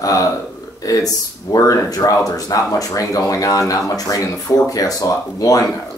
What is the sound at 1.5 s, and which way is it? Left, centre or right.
Speech, left.